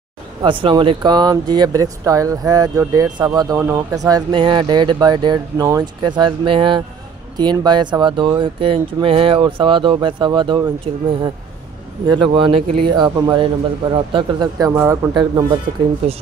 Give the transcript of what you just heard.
अस्सलाम वालेकुम जी, ये ब्रिक्स टाइल है जो 1.5 2.25 9 के साइज़ में है, 1.5 बाई 1.5 9 इंच के साइज़ में है, 3 बाई 2.25 के इंच में है और 2.25 बाई 2.25 इंच में है। ये लगवाने के लिए आप हमारे नंबर पर रब्ता कर सकते हैं। हमारा contact number screen पर।